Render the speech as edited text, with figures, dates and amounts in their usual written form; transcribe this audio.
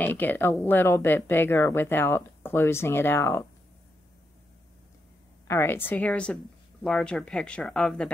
Make it a little bit bigger without closing it out. All right, so here's a larger picture of the